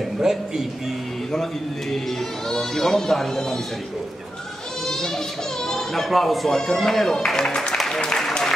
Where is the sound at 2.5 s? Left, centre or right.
Centre.